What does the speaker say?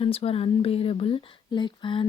Were unbearable, like fan.